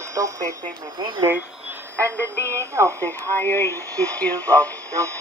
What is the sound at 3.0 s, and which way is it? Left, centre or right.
Speech, left.